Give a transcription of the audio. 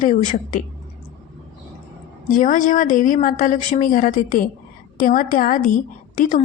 येऊ शकते. जेव्हा जेव्हा देवी माता लक्ष्मी घरात येते तेव्हा त्याआधी ती.